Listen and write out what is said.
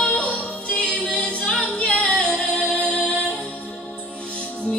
Demons on, yeah.